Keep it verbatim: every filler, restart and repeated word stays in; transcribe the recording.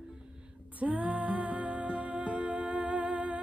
Down.